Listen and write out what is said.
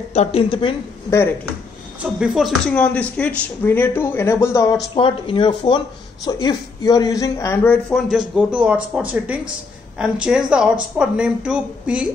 13th pin directly. So before switching on this kits, we need to enable the hotspot in your phone. So if you are using Android phone, just go to hotspot settings and change the hotspot name to